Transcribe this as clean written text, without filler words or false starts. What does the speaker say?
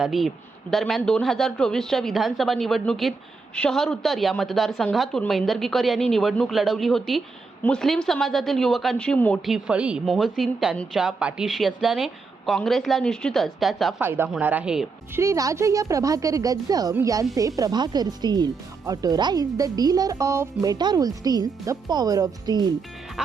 आली. दरम्यान 2024च्या विधानसभा निवडणुकीत शहर उत्तर या मतदारसंघातून मैंदर्गीकर यांनी निवडणूक लढवली होती. मुस्लिम समाजातील युवकांची मोठी फळी मोहसिन त्यांच्या पाठीशी असल्याने काँग्रेसला निश्चितच त्याचा फायदा होणार आहे. श्री राजय्या प्रभाकर गज्जम यांचे Prabhakar steel, authorised the dealer of Metaroll Steel, the power of steel.